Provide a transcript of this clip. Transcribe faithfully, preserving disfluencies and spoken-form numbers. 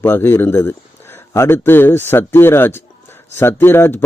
இருந்தது. அடுத்து சத்யராஜ். சத்யராஜ்.